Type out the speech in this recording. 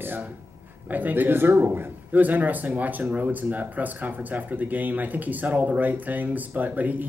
Yeah. I think they deserve a win. It was interesting watching Rhodes in that press conference after the game. I think he said all the right things, but he